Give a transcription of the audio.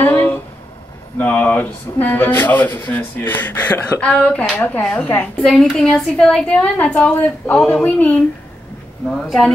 No, I'll let the fans see it. Oh, okay. Is there anything else you feel like doing? That's all that we need. No, that's Got